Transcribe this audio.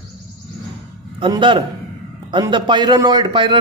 अंदर अंदर पायरेनॉइड।